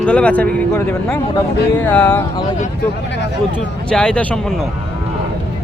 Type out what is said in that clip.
হলে বেচা বিক্রি করে দেবেন না? মোটামুটি আমরা কিন্তু প্রচুর চাহিদা সম্পন্ন।